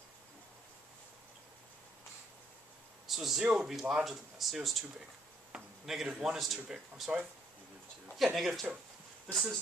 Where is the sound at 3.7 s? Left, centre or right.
Centre.